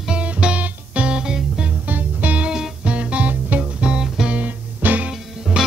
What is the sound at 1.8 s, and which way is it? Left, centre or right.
Music, right.